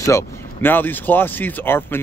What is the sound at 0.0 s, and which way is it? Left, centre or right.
Speech, centre.